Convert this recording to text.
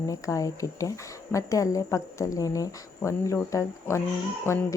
ಕಾಯಕ್ಕಿಟ್ಟೆ. ಮತ್ತು ಅಲ್ಲೇ ಪಕ್ಕದಲ್ಲೇ ಒಂದು ಲೋಟ ಒಂದು.